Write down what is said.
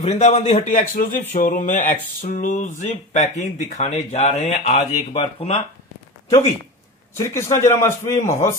वृंदावन दी हट्टी exclusive showroom में exclusive packing दिखाने जा रहे हैं आज एक बार पुनः, क्योंकि श्री कृष्णा जन्माष्टमी महोत्सव।